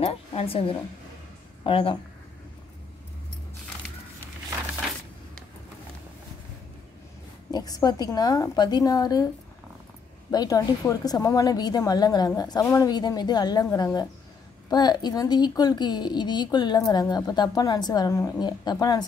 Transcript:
Answer வந்துடும். அவ்வளோதான். Next பார்த்தீங்கன்னா 16/24க்கு சமமான விகிதம் அல்லங்கிறாங்க. சமமான விகிதம் எது அல்லங்கிறாங்க. இப்போ இது வந்து ஈக்குவலுக்கு இது ஈக்குவல் இல்லைங்கிறாங்க. அப்போ தப்பான ஆன்சர் வரணும். இங்கே தப்பான ஆன்சர்.